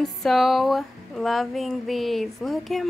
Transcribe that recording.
I'm so loving these. Look at